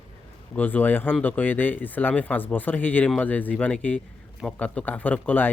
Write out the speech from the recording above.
Gozuwaye Hóndok óiye dé Islami 5 bosór híjirir mazé, zibá niki Mokkattú kafer ókkole.